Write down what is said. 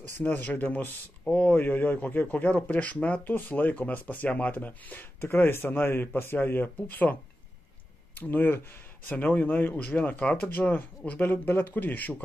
SNES žaidimus. Ojojoj, ko gero prieš metus laiko mes pas ją matėme. Tikrai senai pas ją jie pūpso. Nu ir seniau jinai už vieną kartridžą, už belet kurį iš šių.